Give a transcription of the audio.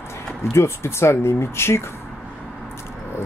Идет специальный метчик.